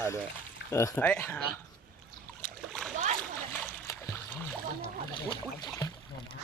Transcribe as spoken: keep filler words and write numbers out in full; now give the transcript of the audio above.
ด้วย เฮ้ย